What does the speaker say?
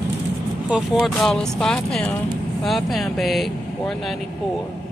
For $4, 5 pound bag, $4.94.